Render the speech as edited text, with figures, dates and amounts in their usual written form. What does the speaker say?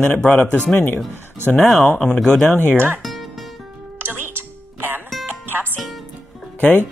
Then it brought up this menu. So now I'm going to go down here. Done. Delete. M. Cap C. Okay.